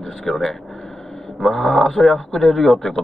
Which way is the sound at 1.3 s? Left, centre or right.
Centre.